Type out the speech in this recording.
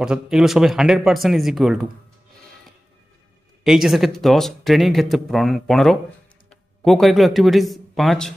অর্থাৎ এগুলো সবাই 100% is equal to. এইচএসের ক্ষেত্রে 10, ট্রেনিং ক্ষেত্রে 15, co curricular activities 5।